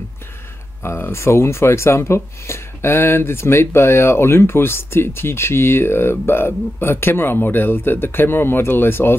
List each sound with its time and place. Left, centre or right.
0.8 s speech: left